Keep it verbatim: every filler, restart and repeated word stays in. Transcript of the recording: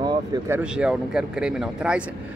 Eu quero gel, não quero creme não. Traz.